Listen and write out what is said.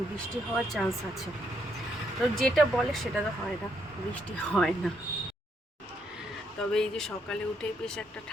বৃষ্টি হওয়ার চান্স আছে। তো যেটা বলে সেটা তো হয় না, বৃষ্টি হয় না। তবে এই যে সকালে উঠে বেশ একটা।